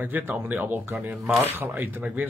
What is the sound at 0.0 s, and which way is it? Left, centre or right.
Speech, right.